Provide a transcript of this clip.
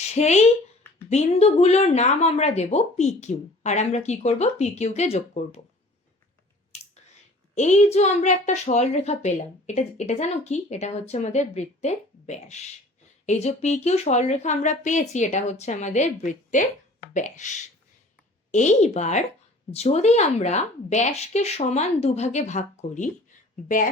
সেই বিন্দুগুলোর নাম আমরা দেব PQ, আর আমরা কি করব? PQ কে যোগ করব। এই যে আমরা একটা সরলরেখা পেলাম, এটা এটা জানো কি? এটা হচ্ছে আমাদের বৃত্তের ব্যাস। এই যে PQ সরলরেখা আমরা পেয়েছি, এটা হচ্ছে আমাদের বৃত্তের ব্যাস। এইবার যদি আমরা ব্যাসকে সমান দুভাগে ভাগ করি, ব্যাস।